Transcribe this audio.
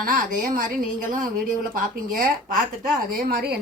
ஆனால் அதே மாதிரி நீங்களும் வீடியோவில் பார்ப்பீங்க. பார்த்துட்டு அதே மாதிரி.